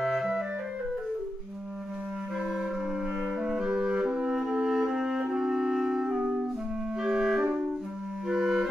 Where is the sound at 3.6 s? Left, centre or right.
Right.